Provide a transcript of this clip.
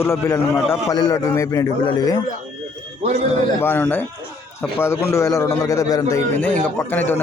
ఊర్లో పిల్లలు అనమాట. పల్లెల్లో మేపినట్టు పిల్లలు ఇవి బాగానే ఉన్నాయి. సో 11,200 అయితే బేరం తగ్గిపోయింది. ఇంకా పక్కనైతే.